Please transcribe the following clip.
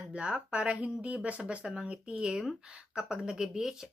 Sunblock para hindi basta-basta mangitim kapag nag-beach.